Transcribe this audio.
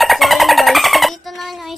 So, ayun guys, so dito na.